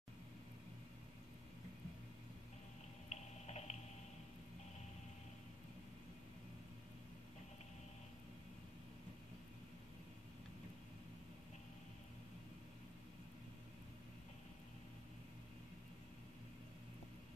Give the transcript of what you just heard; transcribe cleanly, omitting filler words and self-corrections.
(no speech)